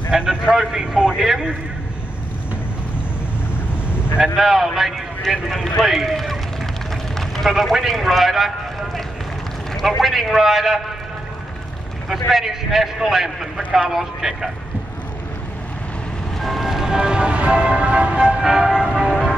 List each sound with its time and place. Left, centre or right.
0.3 s a man's voice: centre
4.2 s a man's voice: centre
5.9 s run: centre
7.7 s a man's voice: centre
9.8 s a man's voice: centre
12.1 s a man's voice: centre
16.3 s vehicle: centre
16.9 s music: right
18.8 s church bell: centre